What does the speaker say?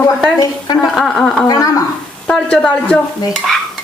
ദേ, കണ്ടോ? ആ, ആ, ആ. കാണാമോ? താളിച്ചോ താളിച്ചോ. ദേ.